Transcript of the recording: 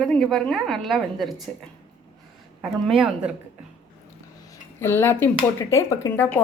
இங்கே பாருங்கள், நல்லா வெந்துருச்சு, அருமையாக வந்திருக்கு. எல்லாத்தையும் போட்டுகிட்டே இப்போ கிண்ட.